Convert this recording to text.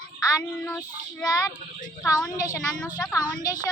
An-Nusrat foundation. An-Nusra foundation.